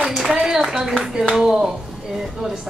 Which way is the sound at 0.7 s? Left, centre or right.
Centre.